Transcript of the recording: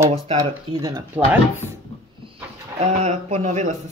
Ovo staro ide na plac. Ponovila sam.